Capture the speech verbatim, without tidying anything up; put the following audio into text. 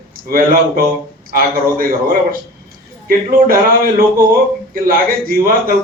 વહેલા ઉઠો, આ કરો, તે કરો, બરાબર છે? કેટલું ડરાવે લોકો કે લાગે જીવા.